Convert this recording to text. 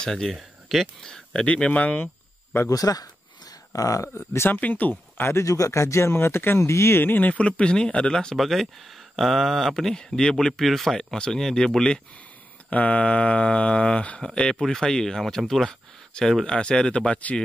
Saja. Okey. Jadi memang baguslah. Di samping tu ada juga kajian mengatakan dia ni, Nephrolepis ni adalah sebagai apa ni, dia boleh purified, maksudnya dia boleh air purifier, macam tu lah. Saya ada terbaca.